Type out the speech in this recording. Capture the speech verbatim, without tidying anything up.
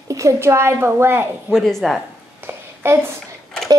You could drive away. What is that? It's.